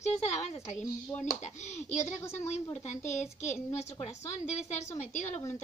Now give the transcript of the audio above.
Esa alabanza, está bien bonita. Y otra cosa muy importante es que nuestro corazón debe estar sometido a la voluntad.